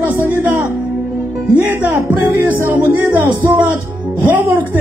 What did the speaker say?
Sa nedá preliesť alebo nedá zdolať, hovor k tej